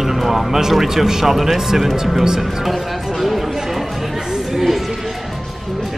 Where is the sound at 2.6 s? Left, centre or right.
Centre.